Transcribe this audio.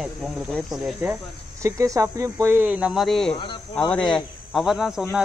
உங்களுக்கு ரேட் சொல்லியாச்சு. ஸ்டிக்கர் ஷாப்லேயும் போய் இந்த மாதிரி அவர் தான் சொன்னார்.